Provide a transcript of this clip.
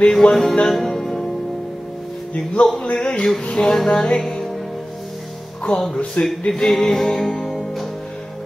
ในวันนั้น ยังหลงเหลืออยู่แค่ไหน ความรู้สึกดีๆ